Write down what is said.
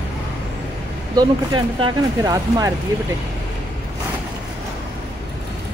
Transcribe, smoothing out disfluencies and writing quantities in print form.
दोनों खटिया हटा के ना फिर हाथ मार दिए बेटे।